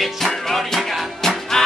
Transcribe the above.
Sure, all you got.